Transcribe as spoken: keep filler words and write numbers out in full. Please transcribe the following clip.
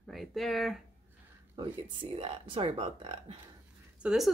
Right there. Oh, you can see that. Sorry about that. So this was